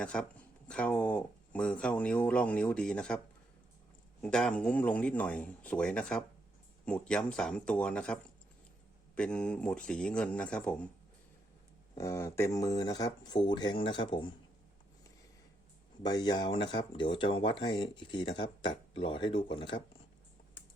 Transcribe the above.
นะครับ เข้ามือเข้านิ้วร่องนิ้วดีนะครับ ด้ามงุ้มลงนิดหน่อยสวยนะครับ หมุดย้ำ3ตัวนะครับ เป็นหมุดสีเงินนะครับผม เต็มมือนะครับ full tang นะครับผม ใบยาวนะครับ เดี๋ยวจะมาวัดให้อีกทีนะครับ ตัดหลอดให้ดูก่อนนะครับ